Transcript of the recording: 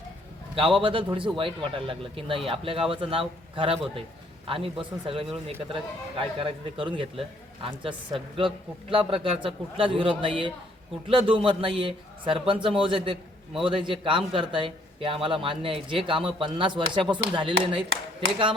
गावाबद्दल थोडीशी वाईट वाटायला लागलं की नाही, आपल्या गावाचं नाव खराब होतं आहे. आम्ही बसून सगळे मिळून एकत्र काय करायचं ते करून घेतलं. आमचं सगळं कुठला प्रकारचा कुठलाच विरोध नाही आहे, कुठलं दुमत नाही आहे. सरपंच महोदय जे काम करताय ते आम्हाला मान्य आहे. जे कामं 50 वर्षापासून झालेले नाहीत ते काम.